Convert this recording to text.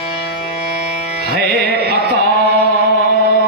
है अकाल।